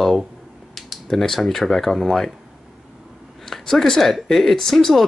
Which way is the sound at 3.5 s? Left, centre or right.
Centre.